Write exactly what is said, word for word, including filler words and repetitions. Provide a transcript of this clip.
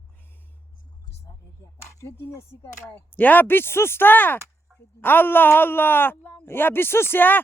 Kızlar el yapar. Gödüne sigarayı. Ya bir sus da. Allah Allah. Ya bir sus ya.